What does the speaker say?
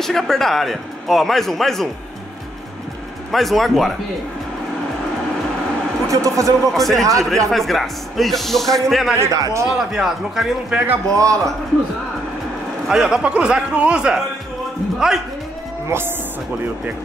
Chega perto da área. Ó, mais um, mais um. Mais um agora. Porque eu tô fazendo alguma coisa errada, ele dribla, ele faz graça. Ixi, meu carinha não pega a bola, viado. Meu carinha não pega a bola. Aí, ó, dá pra cruzar, cruza. Ai! Nossa, goleiro pega.